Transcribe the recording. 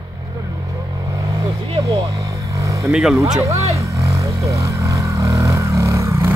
Così è buono. È mica Lucio. Vai, vai!